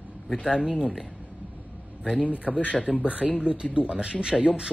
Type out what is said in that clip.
ותאמינו לי, ואני מקווה שאתם בחיים לא תדעו, אנשים שהיום.